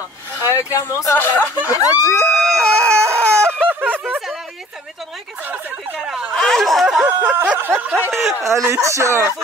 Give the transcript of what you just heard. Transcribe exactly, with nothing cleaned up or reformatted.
Euh, clairement, sur la des salariés, ça m'étonnerait qu'elle soit dans cet état-là. Allez, tiens.